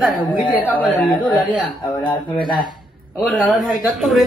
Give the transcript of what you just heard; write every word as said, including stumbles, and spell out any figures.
ဝီတဲ့တော့လည်းမတို့လာရ ဟိုဒါသူရတာ ဟိုဒါလည်းဟဲ့တော့